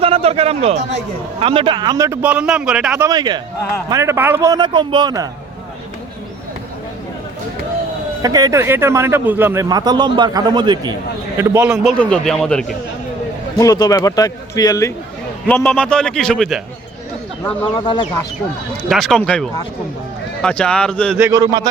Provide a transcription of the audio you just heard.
জানার দরকার আমগো। আপনি একটু বলেন নাম করে, এটা আদামাই গে, মানে এটা বাড়বো না কমবো না? কাকা, এটার মানেটা বুঝলাম না, মাথা লম্বা আর খাটোর মধ্যে কি একটু বলতেন যদি আমাদেরকে মূলত ব্যাপারটা ক্লিয়ারলি। লম্বা মাথা হলে কি সুবিধা? লম্বা তাহলে ঘাস কম। ঘাস কম খাইবো। ঘাস কম। আচ্ছা, আর যে গরুর মাথা